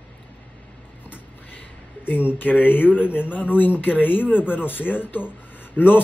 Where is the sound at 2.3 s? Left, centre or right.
Left.